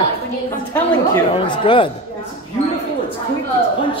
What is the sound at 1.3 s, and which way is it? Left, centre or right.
Speech, centre.